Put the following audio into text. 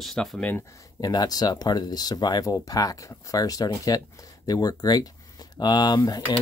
Stuff them in, and that's part of the SurvivalPak fire starting kit. They work great. And